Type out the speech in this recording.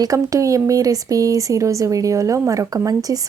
Welcome to Yummy Recipes. ఈరోజు వీడియోలో మరొక మంచి